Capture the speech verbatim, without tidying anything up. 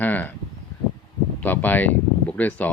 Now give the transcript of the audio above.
ห้า ต่อไปบวกด้วย